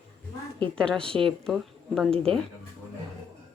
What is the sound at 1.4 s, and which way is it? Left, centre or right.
Speech, centre.